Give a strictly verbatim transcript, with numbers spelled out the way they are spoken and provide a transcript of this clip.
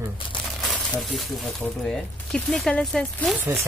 हर piece के ऊपर photo है। कितने कलर्स है इसमें? इसमें।